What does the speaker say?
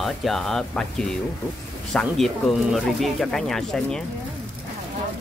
Ở chợ Bà Chiểu. Sẵn dịp Cường review cho cả nhà xem nhé.